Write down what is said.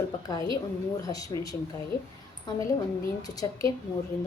ಸ್ವಲ್ಪ ಕಾಯಿ, ಒಂದು 3 ಹಸಿಮೆಣ್ಸಿನ್ಕಾಯಿ, ಆಮೇಲೆ 1 ಇಂಚು ಚಕ್ಕೆ, 3ರಿಂದ.